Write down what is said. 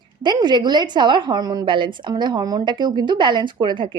Then regulates our hormone balance, আমাদের হরমোনটাকেও কিন্তু balance করে থাকে।